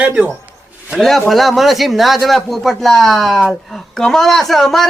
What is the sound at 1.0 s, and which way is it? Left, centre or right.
Speech, centre.